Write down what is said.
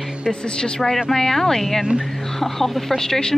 This is just right up my alley, and all the frustration.